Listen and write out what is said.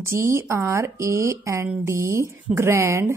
GRAND, grand.